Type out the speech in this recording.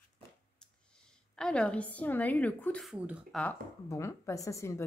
Alors, ici, on a eu le coup de foudre. Ah, bon, bah ça, c'est une bonne